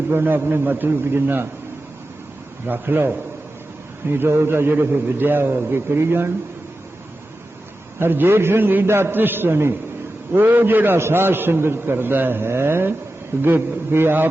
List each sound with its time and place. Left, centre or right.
0.1 s a man's voice: right
2.6 s a man's voice: right
7.9 s a man's voice: right